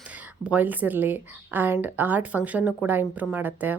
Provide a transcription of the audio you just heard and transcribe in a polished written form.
Boils ಇರಲಿ and heart function ಕೂಡ improve ಮಾಡುತ್ತೆ.